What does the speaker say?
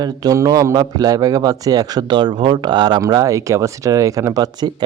জন্য আমরা ফ্লাইব্যাগে পাচ্ছি 110 ভোল্ট, আর আমরা এই ক্যাপাসিটারে এখানে পাচ্ছি।